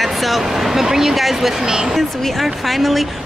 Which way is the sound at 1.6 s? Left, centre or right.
Centre.